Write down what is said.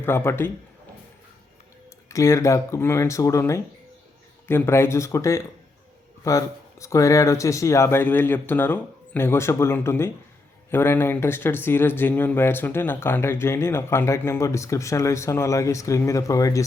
Property clear documents కూడా ఉన్నాయి. దీని ప్రైస్ చూసుకుంటే per square yard వచ్చేసి 55,000 చెప్తున్నారు, నెగోషియబుల్ ఉంటుంది. ఎవరైనా interested, serious, genuine buyers ఉంటే నాకు కాంటాక్ట్ చేయండి. నా కాంటాక్ట్ నెంబర్ డిస్క్రిప్షన్లో ఇస్తాను, అలాగే స్క్రీన్ మీద ప్రొవైడ్ చేస్తాను.